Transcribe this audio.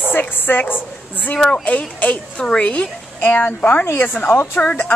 660883, and Barney is an altered